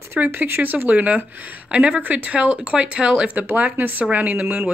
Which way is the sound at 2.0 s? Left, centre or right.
Right.